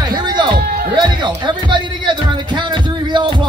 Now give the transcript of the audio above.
Here we go. Ready, go. Everybody together on the count of three, we all.